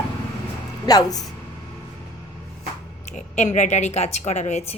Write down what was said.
Blouse, embroidery কাজ করা রয়েছে।